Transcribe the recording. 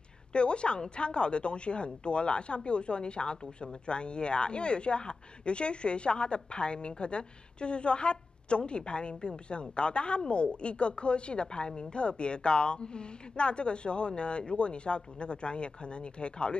对，我想参考的东西很多啦，像比如说你想要读什么专业啊？因为有些学校它的排名可能就是说它总体排名并不是很高，但它某一个科系的排名特别高。那这个时候呢，如果你是要读那个专业，可能你可以考虑。